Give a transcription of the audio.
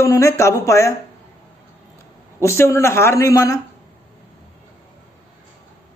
उन्होंने काबू पाया, उससे उन्होंने हार नहीं माना।